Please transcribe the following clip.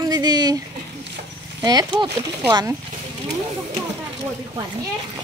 ดีๆ เอ๊ะโทษแต่พี่ขวัญ โทษพี่ขวัญ